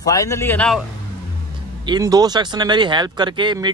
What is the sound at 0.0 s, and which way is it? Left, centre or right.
Speech, centre.